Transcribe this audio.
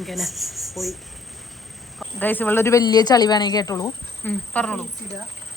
ഇങ്ങനെ പോയി. ഗൈസ്, ഇവളുടെ ഒരു വലിയ ചളി വേണമെങ്കിൽ കേട്ടോളൂ. പറഞ്ഞോളൂ.